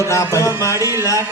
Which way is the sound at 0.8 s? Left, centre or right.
Right.